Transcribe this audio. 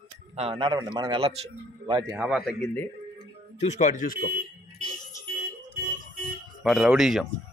నడవండి, మనం వెళ్ళొచ్చు. వాటి హవా తగ్గింది, చూసుకో, అటు చూసుకో. వాటి రౌడీజం.